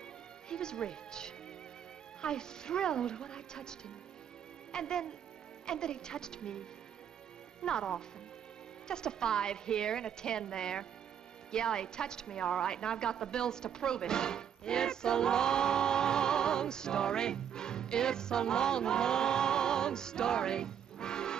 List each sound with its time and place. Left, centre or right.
0.5 s a woman's voice: left
4.7 s a woman's voice: left
7.6 s a woman's voice: left